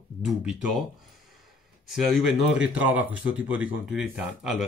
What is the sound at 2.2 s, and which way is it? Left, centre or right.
Speech, centre.